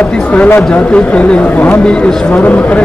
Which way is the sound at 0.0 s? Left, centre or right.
Left.